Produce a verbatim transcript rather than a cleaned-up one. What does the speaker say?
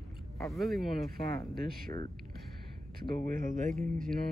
I really want to find this shirt to go with her leggings, you know.